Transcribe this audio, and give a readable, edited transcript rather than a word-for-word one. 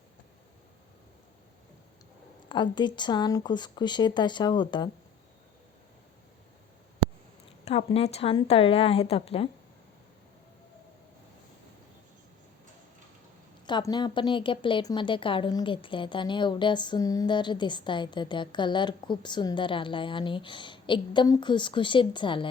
अगदी छान खुसखुशीत अशा होतात. कापण्या छान तळल्या आहेत आपल्या. कापण्या आपण एका प्लेटमध्ये काढून घेतल्या आहेत आणि एवढ्या सुंदर दिसत आहेत त्या. कलर खूप सुंदर आला आहे आणि एकदम खुसखुशीत झाला आहे.